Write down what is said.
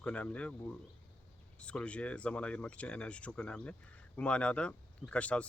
Önemli. Bu psikolojiye zaman ayırmak için enerji çok önemli. Bu manada birkaç tavsiye.